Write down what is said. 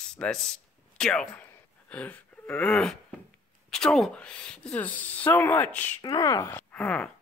Let's go. So, this is so much. Huh.